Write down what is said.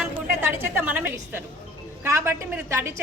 అనుకుంటే తడి చెత్త మనమే ఇస్తారు. కాబట్టి మీరు తడి.